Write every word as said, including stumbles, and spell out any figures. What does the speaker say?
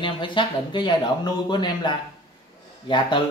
Anh em phải xác định cái giai đoạn nuôi của anh em là gà từ.